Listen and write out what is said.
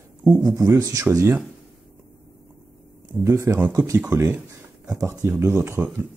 Ou vous pouvez aussi choisir de faire un copier-coller à partir de votre